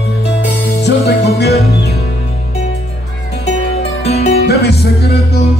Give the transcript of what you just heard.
Yo tengo miedo de mis secretos.